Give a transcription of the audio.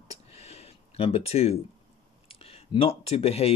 Number two, not to behave.